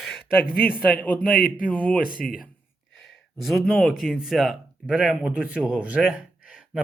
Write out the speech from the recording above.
Так, відстань однієї півосі з одного кінця беремо до цього вже.